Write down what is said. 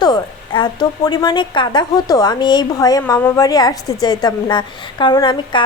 এত পরিমাণে কাদা হতো, আমি এই ভয়ে মামাবাড়ি আসতে চাইতাম না, কারণ আমি।